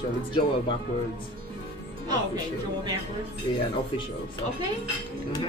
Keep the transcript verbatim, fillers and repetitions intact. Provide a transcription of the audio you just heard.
It's Joel backwards. Oh, okay, Joel backwards. Yeah, and official. So. Okay. Mm-hmm.